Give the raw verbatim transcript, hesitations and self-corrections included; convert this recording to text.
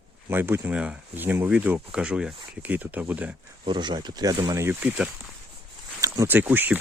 В майбутньому я зніму відео, покажу, як, який тут буде урожай. Тут рядом у мене Юпітер. Ну, цей кущ.